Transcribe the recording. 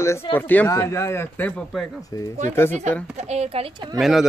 Es por tiempo. Ya, tiempo, pega. Sí, si usted supera. El caliche menos de